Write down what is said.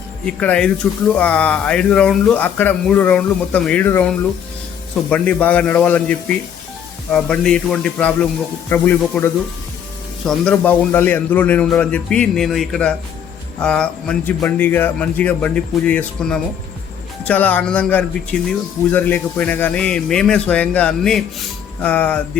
ఇక్కడ 5 చుట్లు, 5 రౌండ్లు, అక్కడ 3 రౌండ్లు, మొత్తం 7 రౌండ్లు. సో బండి బాగా నడవాలని చెప్పి, బండి ఎటువంటి ప్రాబ్లం ట్రబుల్ ఇవ్వకూడదు. సో అందరూ బాగుండాలి, అందులో నేను ఉండాలని చెప్పి నేను ఇక్కడ మంచిగా బండి పూజ చేసుకున్నాము. చాలా ఆనందంగా అనిపించింది. పూజారి లేకపోయినా కానీ మేమే స్వయంగా అన్నీ.